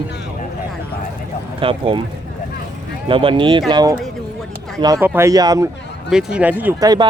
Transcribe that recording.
ครับผม แล้ววันนี้เรา ไม่ได้ดูอะดีใจ เราก็พยายามเวทีไหนที่อยู่ใกล้บ้าน